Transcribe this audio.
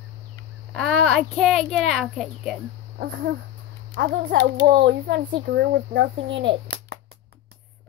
Oh, I can't get out. Okay, good. I was like, whoa, you found a secret room with nothing in it.